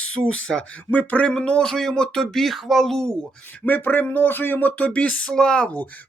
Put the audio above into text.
Ісуса, ми примножуємо Тобі хвалу, ми примножуємо Тобі славу.